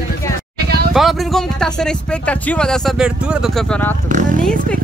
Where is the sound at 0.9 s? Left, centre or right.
Centre.